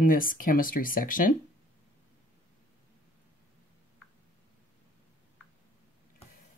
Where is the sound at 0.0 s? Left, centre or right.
Left.